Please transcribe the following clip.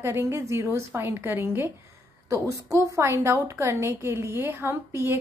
करेंगे, zeros find करेंगे। तो उसको फाइंड आउट करने के लिए हम पी।